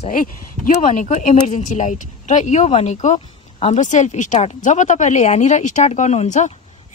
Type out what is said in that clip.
है। यो भनेको emergency light र यो भनेको हाम्रो सेल्फ स्टार्ट। जब तपाईहरुले यहाँनिर स्टार्ट गर्नुहुन्छ।